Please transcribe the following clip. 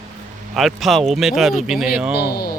알파 오메가 루비네요.